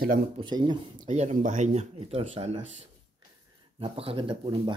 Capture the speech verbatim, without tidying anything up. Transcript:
Salamat po sa inyo. Ayan ang bahay niya. Ito ang salas. Napakaganda po ng bahay.